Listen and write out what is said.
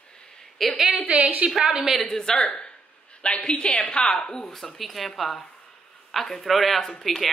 If anything, she probably made a dessert. Like pecan pie. Ooh, some pecan pie. I could throw down some pecan.